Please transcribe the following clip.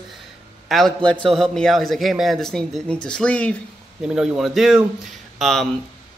Alec Bledsoe helped me out. He's like, hey man, this needs a sleeve. Let me know what you want to do.